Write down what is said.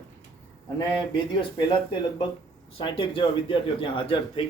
અને 2 દિવસ પહેલાં જ તે લગભગ 60 જેવા વિદ્યાર્થીઓ ત્યાં હાજર થઈ.